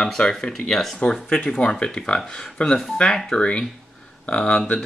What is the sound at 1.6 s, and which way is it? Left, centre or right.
Speech, centre.